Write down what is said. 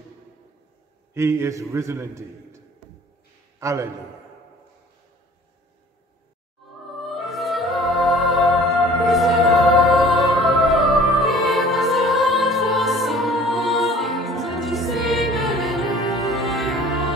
He is risen indeed. Alleluia.